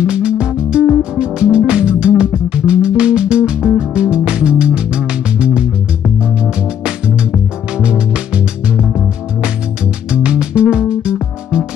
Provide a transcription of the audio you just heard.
(no speech)